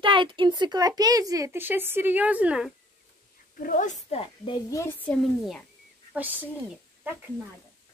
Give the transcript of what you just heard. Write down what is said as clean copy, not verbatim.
Читает энциклопедии? Ты сейчас серьезно? Просто доверься мне. Пошли, так надо.